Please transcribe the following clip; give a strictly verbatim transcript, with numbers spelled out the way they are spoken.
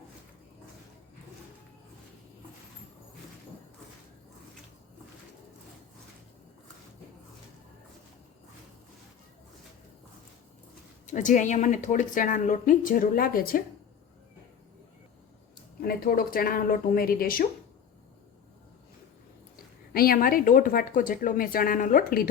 હજી અહીંયા મને થોડીક ચણાના લોટની જરૂર લાગે છે અને થોડોક ચણાનો લોટ ઉમેરી દઈશું. અહીંયા મારે દોઢ વાટકો જેટલો મેં ચણાનો લોટ લીધો.